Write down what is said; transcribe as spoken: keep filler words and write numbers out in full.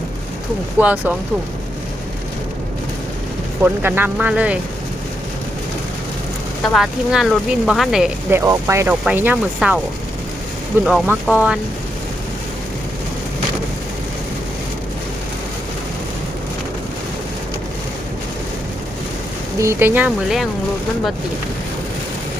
ทุ่มกว่าสองทุ่ม ฝนก็นำมาเลย แต่ว่าทีมงานรถวินบ่ทันได้ได้ออกไปดอกไปยามมื้อเช้า บุญออกมาก่อน ดีแต่ยามมื้อแลงรถมันบ่ติด